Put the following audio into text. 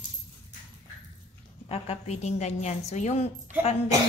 Baka pwedeng ganyan. So, yung pang ganyan.